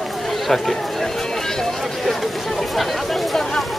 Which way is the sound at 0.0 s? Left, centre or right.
Centre.